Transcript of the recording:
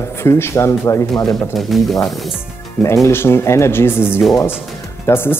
Füllstand, sage ich mal, der Batterie gerade ist. Im Englischen Energy is yours. Das ist